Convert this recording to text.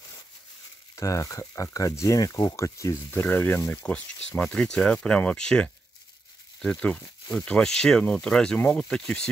Так, академик. Ух, какие здоровенные косточки. Смотрите, а прям вообще. Это вообще, ну разве могут такие все?